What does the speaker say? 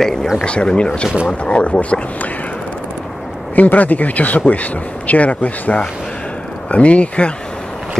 Anche se era il 1999 forse. In pratica è successo questo: c'era questa amica che